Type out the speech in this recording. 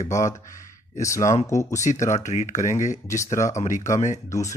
बाद इस्लाम को उसी तरह ट्रीट करेंगे जिस तरह अमेरिका में दूसरे।